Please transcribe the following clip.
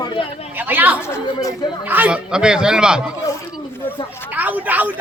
தம்பி செல்வா.